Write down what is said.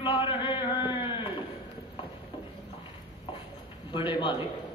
ला रहे हैं। बड़े मालिक।